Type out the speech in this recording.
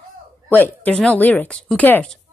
Wait, there's no lyrics. Who cares?